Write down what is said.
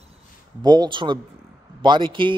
Bolts from the body key.